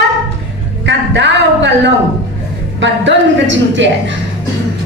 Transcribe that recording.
Ka daw ka long ba don ka jingteh.